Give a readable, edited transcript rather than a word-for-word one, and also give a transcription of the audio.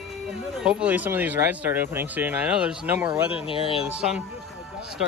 Hopefully some of these rides start opening soon. I know there's no more weather in the area. The sun starts.